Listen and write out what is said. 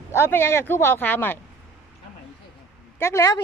เอาไปหยังคือบ่เอาขาใหม่ จักแล้ว